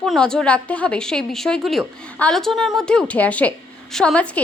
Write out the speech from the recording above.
নজর রাখতে হবে সেই বিষয়গুলিও আলোচনার মধ্যে উঠে আসে। সমাজকে।